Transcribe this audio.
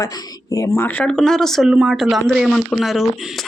ఏం మాట్లాడుకున్నారు సొల్లు మాటలు. అందరూ ఏమనుకున్నారు?